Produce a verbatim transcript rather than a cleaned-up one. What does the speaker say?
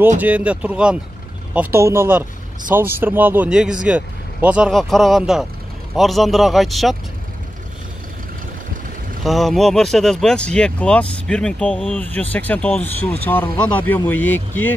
Жол жээгинде турган автоунаалар салыштырмалуу негизги базарга караганда арзаныраак айтышат. Могу Mercedes Benz E класс, бир миң тогуз жүз сексен тогузунчу жылы чыгарылган, объему эки.